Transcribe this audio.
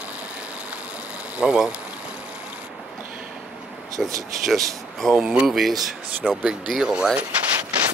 Oh well. Since it's just home movies, it's no big deal, right?